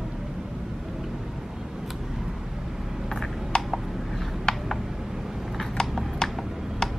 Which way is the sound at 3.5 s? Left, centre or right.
Centre.